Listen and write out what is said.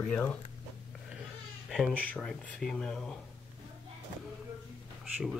We go. Pinstripe female. She was.